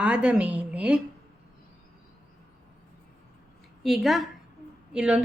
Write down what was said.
ಆದ ಮೇಲೆ ಈಗ ಇಲ್ಲೊಂದು.